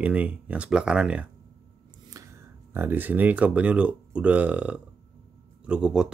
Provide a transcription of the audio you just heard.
Ini yang sebelah kanan ya. Nah, di sini kabelnya udah gue potong.